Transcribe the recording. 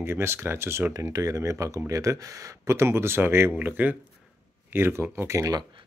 எங்கேயுமே ஸ்க்ராச்சஸோ டென்ட்டோ எதுவுமே பார்க்க முடியாது. புத்தம் புதுசாகவே உங்களுக்கு இருக்கும். ஓகேங்களா?